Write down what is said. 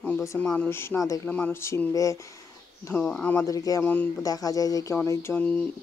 বলছে মানুষ না দেখলে মানুষ চিনবে। তো আমাদেরকে এমন দেখা যায় যে কি অনেকজন।